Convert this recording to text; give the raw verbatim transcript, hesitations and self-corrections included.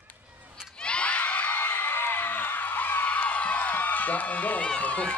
Shot and goal, number fifty.